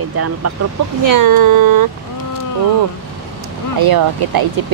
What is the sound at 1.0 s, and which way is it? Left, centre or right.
Speech, right.